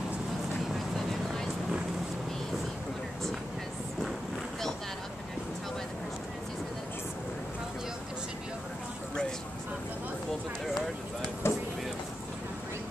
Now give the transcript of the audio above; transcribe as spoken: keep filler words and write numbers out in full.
Most of the events I've analyzed, maybe one or two has filled that up, and I can tell by the pressure transducer that it's probably, it should be overflowing. Right. Um, but most of the Well, but there are designs. We have.